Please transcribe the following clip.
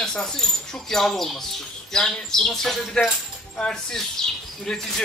Esası çok yağlı olmasıdır. Yani bunun sebebi de eğer siz üretici